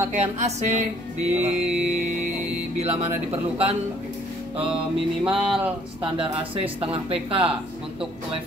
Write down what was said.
Pemakaian AC di bila mana diperlukan minimal standar AC setengah PK untuk.